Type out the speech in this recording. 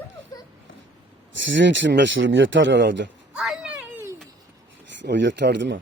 Sizin için meşhurum, yeter herhalde. Oley! O yeter değil mi?